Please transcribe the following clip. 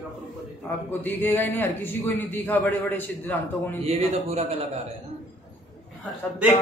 आपको दिखेगा ही नहीं, हर किसी को ही नहीं दिखा, बड़े बड़े सिद्धांतों को नहीं। ये भी तो पूरा कलाकार है ना। सब।